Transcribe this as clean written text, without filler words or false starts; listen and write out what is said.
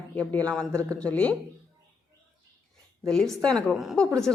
எப்படியெல்லாம் வந்திருக்குன்னு சொல்லி. இந்த லீவ்ஸ் தான் எனக்கு ரொம்ப பிடிச்சிருக்கு.